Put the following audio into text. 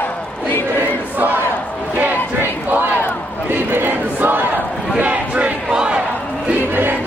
Keep it in the soil. You can't drink oil. Keep it in the soil. You can't drink oil. Keep it in.